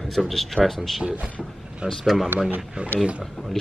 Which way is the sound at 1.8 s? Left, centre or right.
Right.